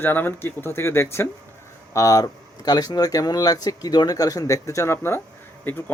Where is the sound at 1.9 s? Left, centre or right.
Left.